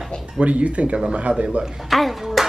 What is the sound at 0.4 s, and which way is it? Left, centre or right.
Speech, right.